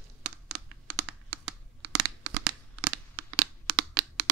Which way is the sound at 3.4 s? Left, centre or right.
Right.